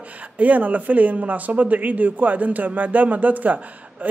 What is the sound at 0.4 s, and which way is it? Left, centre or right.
Speech, right.